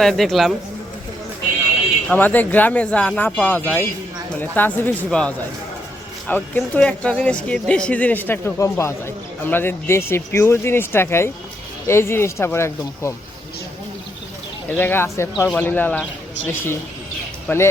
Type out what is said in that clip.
দেখলাম আমাদের গ্রামে যা না পাওয়া যায় মানে তার চেয়ে বেশি পাওয়া যায়। আর কিন্তু একটা জিনিস কি, দেশি জিনিসটা একটু কম পাওয়া যায়। আমরা যে দেশি পিওর জিনিসটা খাই, এই জিনিসটা পরে একদম কম। এ জায়গা আছে ফরমালিনালা বেশি, মানে।